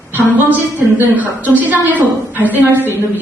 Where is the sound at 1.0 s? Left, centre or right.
Right.